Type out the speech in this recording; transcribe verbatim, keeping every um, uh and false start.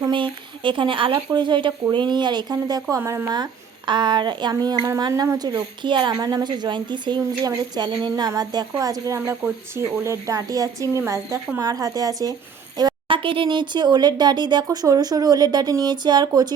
প্রথমে এখানে আলাপ পরিচয়টা করে নিই। আর এখানে দেখো আমার মা আর আমি, আমার মার নাম হচ্ছে লক্ষ্মী আর আমার নাম হচ্ছে জয়ন্তী, সেই অনুযায়ী আমাদের চ্যানেলের নাম। আর দেখো আজকে আমরা করছি ওলের ডাঁটি আর চিংড়ি মাছ। দেখো মার হাতে আছে, এবার কেটে নিয়েছি ওলের ডাঁটি। দেখো সরু সরু ওলের ডাঁটি নিয়েছি আর কচি।